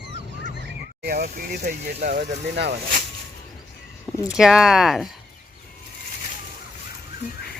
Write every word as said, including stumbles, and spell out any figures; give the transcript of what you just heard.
એ હવે પીળી થઈ ગઈ એટલે હવે જલ્દી ના વણાય. ચાર.